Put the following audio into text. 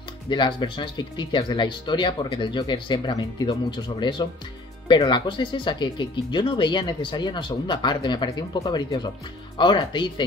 De las versiones ficticias de la historia, porque del Joker siempre ha mentido mucho sobre eso. Pero la cosa es esa, que yo no veía necesaria una segunda parte, me parecía un poco avaricioso. Ahora te dicen